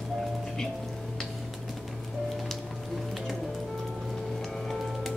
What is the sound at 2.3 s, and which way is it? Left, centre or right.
Music, centre.